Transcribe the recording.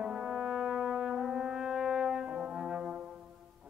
(no speech)